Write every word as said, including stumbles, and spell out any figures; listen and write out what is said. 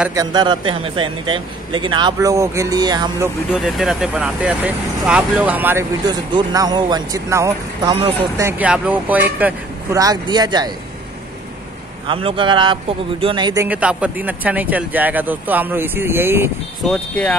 घर के अंदर रहते हैं हमेशा एनी टाइम, लेकिन आप लोगों के लिए हम लोग वीडियो देते रहते, बनाते रहते। तो आप लोग हमारे वीडियो से दूर ना हो, वंचित ना हो। तो हम लोग सोचते हैं कि आप लोगों को एक खुराक दिया जाए। हम लोग अगर आपको वीडियो नहीं देंगे तो आपका दिन अच्छा नहीं चल जाएगा दोस्तों। हम लोग इसी यही सोच के।